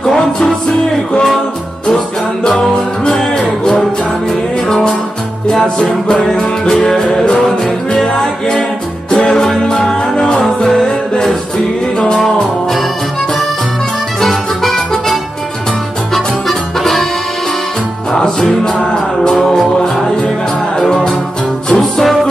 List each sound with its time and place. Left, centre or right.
0.0 s music: centre
3.2 s music: centre
5.8 s music: centre
14.2 s music: centre
16.4 s music: centre
18.1 s music: centre
20.8 s music: centre
21.7 s music: centre